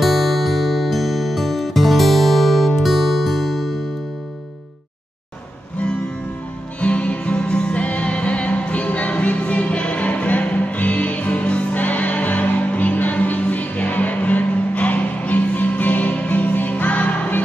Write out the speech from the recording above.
Jézus szeret minden pici gyereket, Jézus szeret minden pici gyereket, egy pici, két pici, három.